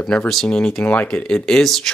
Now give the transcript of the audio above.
I've never seen anything like it. It is